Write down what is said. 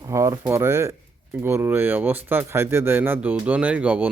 হওয়ার পরে গরুর এই অবস্থা, খাইতে দেয় না, দুধও নেই, গবন।